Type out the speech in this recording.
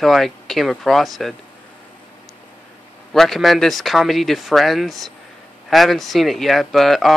I came across it. Recommend this comedy to friends. Haven't seen it yet, but